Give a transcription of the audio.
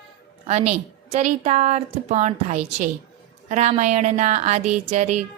અને ચરિતાર્થ પણ થાય છે. રામાયણના આદિ.